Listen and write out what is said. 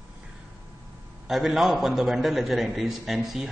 I will now open the vendor ledger entries and see